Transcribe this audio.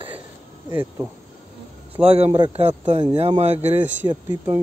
Ето. Слагам ръката, няма агресия, пипам.